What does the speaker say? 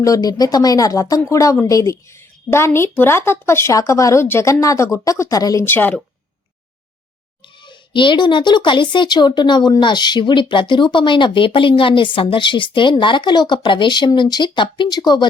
నిర్మితమైన రథం కూడా ఉండేది. దాన్ని పురాతత్వ శాఖ వారు జగన్నాథ గుట్టకు తరలించారు. 7 నదులు కలిసే చోటున ఉన్న శివుడి ప్రతిరూపమైన వేపలింగాన్ని సందర్శిస్తే నరకలోక ప్రవేశం నుంచి తప్పించుకోవచ్చు.